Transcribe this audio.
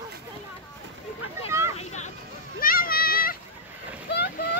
Mama!